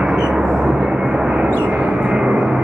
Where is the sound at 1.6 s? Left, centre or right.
Centre.